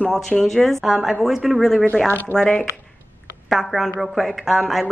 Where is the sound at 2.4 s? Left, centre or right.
Centre.